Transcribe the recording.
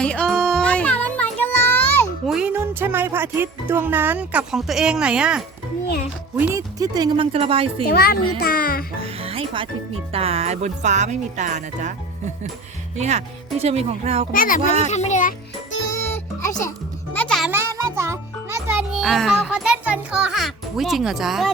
เอ่ย มันเหมือนกันเลย อุ้ยนุ่นใช่ไหมพระอาทิตย์ดวงนั้นกับของตัวเองไหนอะ นี่ไง อุ้ยนี่ที่ตัวเองกำลังจะระบายสี แต่ว่ามีตา ว้ายพระอาทิตย์มีตาบนฟ้าไม่มีตานะจ๊ะ นี่ค่ะพี่เชอมีของเราแม่ กำลังวาด แต่พอที่ทำไม่ได้นะตื้อเอาใช่แม่จ๋าแม่แม่จ๋าแม่ตัวนี้เขาเต้นจนคอหัก อุ้ยจริงเหรอจ๊ะ